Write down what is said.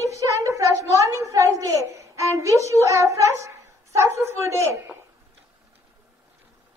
Efficient, fresh morning, fresh day, and wish you a fresh, successful day.